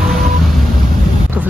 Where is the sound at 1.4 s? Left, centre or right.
Centre.